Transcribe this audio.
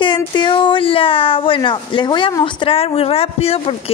Gente, hola. Bueno, les voy a mostrar muy rápido porque